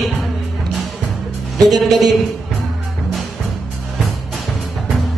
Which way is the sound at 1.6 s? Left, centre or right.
Centre.